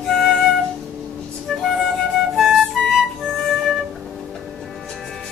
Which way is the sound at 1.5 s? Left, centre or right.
Centre.